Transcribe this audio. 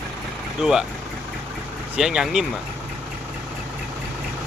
ดูอะเสียงอย่างนิ่มอะ